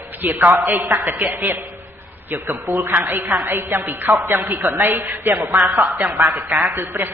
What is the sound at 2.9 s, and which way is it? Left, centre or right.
A man's voice, right.